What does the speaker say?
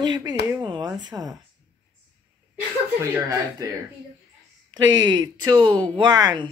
Video avanza. Put your head there. 3, 2, 1.